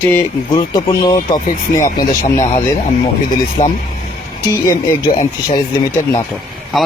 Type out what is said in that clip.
একটি গুরুত্বপূর্ণ টপিকস নিয়ে আপনাদের সামনে হাজির। আমি Mofidul Islam, TM Agro and Fisheries Limited, Natore.